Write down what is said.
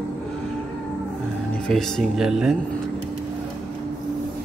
Ni facing jalan.